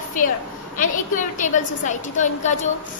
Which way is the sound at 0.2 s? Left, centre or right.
Left.